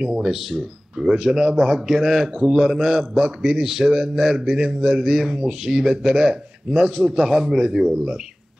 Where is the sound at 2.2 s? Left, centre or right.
Right.